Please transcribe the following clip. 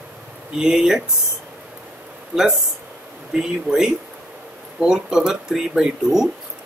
Ax plus by whole power 3 by 2.